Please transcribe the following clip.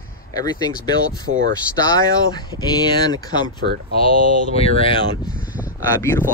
Everything's built for style and comfort all the way around. Beautiful.